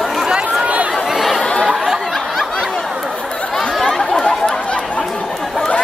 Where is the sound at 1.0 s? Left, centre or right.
Centre.